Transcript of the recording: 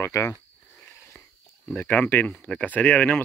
Acá. De camping, de cacería, venimos.